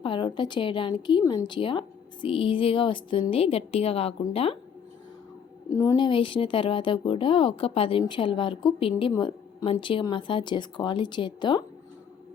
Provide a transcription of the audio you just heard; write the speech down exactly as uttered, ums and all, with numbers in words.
పరోటా చేయడానికి మంచిగా ఈజీగా వస్తుంది, గట్టిగా కాకుండా. నూనె వేసిన తర్వాత కూడా ఒక పది నిమిషాల వరకు పిండి మంచిగా మసాజ్ చేసుకోవాలి చేత్తో.